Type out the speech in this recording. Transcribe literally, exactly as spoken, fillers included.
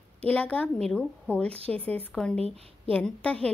ఇలాగా మీరు హోల్స్ చేసేసుకోండి. ఎంత హెల్త్.